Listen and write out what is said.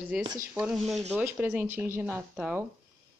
Esses foram os meus dois presentinhos de Natal.